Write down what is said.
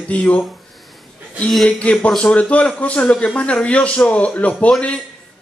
Y de que por sobre todas las cosas lo que más nervioso los pone.